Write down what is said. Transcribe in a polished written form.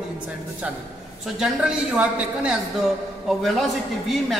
Inside the channel. So generally you have taken as the velocity V max.